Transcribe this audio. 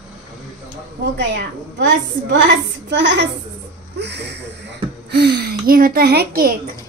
हो गया, बस बस बस. ये होता है केक.